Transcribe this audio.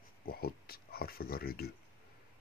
واحط حرف جر de.